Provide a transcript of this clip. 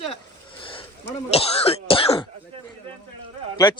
Clutch.